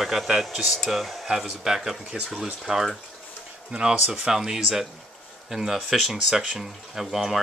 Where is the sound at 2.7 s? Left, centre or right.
Right.